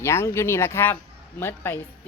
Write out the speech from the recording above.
ยังอยู่นี่แหละครับ เมิดไป